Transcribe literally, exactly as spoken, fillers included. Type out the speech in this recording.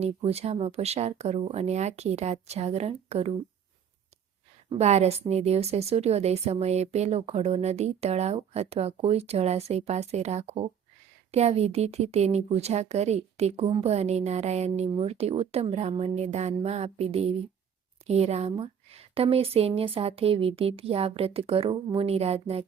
પૂજામાં પસાર કરવો અને આખી રાત જાગરણ કરવું. બારસને દિવસે સૂર્યોદય સમયે પેલો ઘડો નદી, તળાવ અથવા કોઈ જળાશય પાસે રાખવો. ત્યાં વિધિથી તેની પૂજા કરી તે કુંભ અને નારાયણની મૂર્તિ ઉત્તમ બ્રાહ્મણને દાનમાં આપી દેવી. હે રામ, તમે સૈન્ય સાથે વિધિથી આ વ્રત કરો. મુનિરાજના.